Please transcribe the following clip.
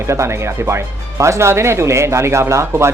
ပြသနိုင်ခဲ့တာဖြစ်ပါတယ်။ဘာစီလိုနာအသင်းနဲ့အတူလည်းလာလီဂါဖလားကိုပါ